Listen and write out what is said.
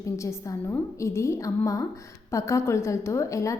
చూపించేస్తాను. ఇది అమ్మ పక్కా కొలతలతో ఎలా.